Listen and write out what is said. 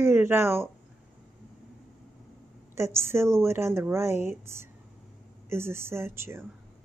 Figured it out. That silhouette on the right is a statue.